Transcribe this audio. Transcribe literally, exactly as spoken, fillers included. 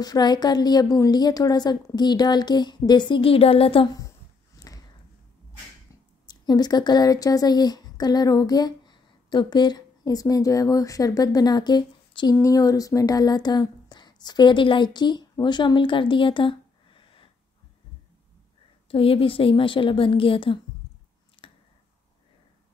Fry कर लिया, भून लिया थोड़ा सा घी डाल के, देसी घी डाला था। जब इसका कलर अच्छा सा ये कलर हो गया तो फिर इसमें जो है वो शरबत बना के चीनी और उसमें डाला था सफ़ेद इलायची, वो शामिल कर दिया था। तो ये भी सही माशाल्लाह बन गया था।